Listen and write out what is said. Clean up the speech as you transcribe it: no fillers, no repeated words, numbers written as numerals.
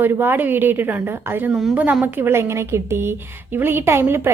ഒരുപാട് വീഡിയോ ഇട്ടിട്ടുണ്ട്. അതിന് മുമ്പ് നമുക്ക് ഇവളെങ്ങനെ കിട്ടി, ഇവൾ ഈ ടൈമിൽ.